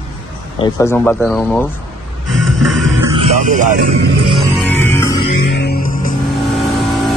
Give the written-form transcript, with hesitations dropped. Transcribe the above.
Aí fazer um batalhão novo. Tchau, obrigado.